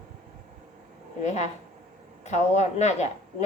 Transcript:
เห็นไหมคะ เขาน่าจะ